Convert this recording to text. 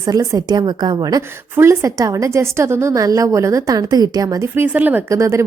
ഫ്രീസറിൽ സെറ്റ് ചെയ്യാൻ വെക്കാൻ പോവാണ്. ഫുള്ള് സെറ്റ് ആവണ്ട, ജസ്റ്റ് അതൊന്ന് നല്ലപോലെ ഒന്ന് തണുത്ത് കിട്ടിയാൽ മതി. ഫ്രീസറിൽ വെക്കുന്നതിന്.